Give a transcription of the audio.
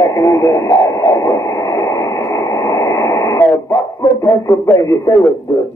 Butler, Pennsylvania. Say was